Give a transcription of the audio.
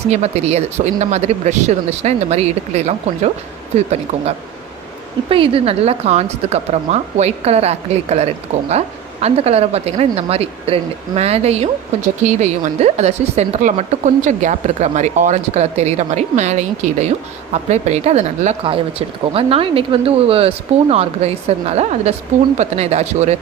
அசிங்கமாக தெரியாது. ஸோ இந்த மாதிரி ப்ரஷ் இருந்துச்சுன்னா இந்த மாதிரி இடுக்குலாம் கொஞ்சம் ஃபில் பண்ணிக்கோங்க. இப்போ இது நல்லா காஞ்சதுக்கு அப்புறமா white colour acrylic colour எடுத்துக்கோங்க. அந்த கலரை பார்த்திங்கன்னா இந்த மாதிரி ரெண்டு மேலேயும் கொஞ்சம் கீழேயும் வந்து, அதாச்சும் சென்டரில் மட்டும் கொஞ்சம் கேப் இருக்கிற மாதிரி ஆரஞ்சு கலர் தெரிகிற மாதிரி மேலேயும் கீழேயும் அப்ளை பண்ணிவிட்டு அதை நல்லா காய வச்சு எடுத்துக்கோங்க. நான் இன்றைக்கி வந்து ஸ்பூன் ஆர்கனைசர்னால அதில் ஸ்பூன் பற்றின ஏதாச்சும் ஒரு